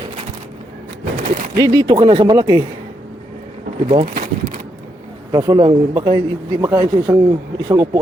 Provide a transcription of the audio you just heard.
Di dito ka na sa malaki. Diba? Kaso lang, baka hindi makain sa isang upuan.